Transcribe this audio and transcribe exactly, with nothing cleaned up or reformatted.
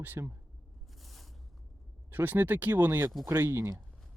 Зовсім. Щось не такі вони, як в Україні.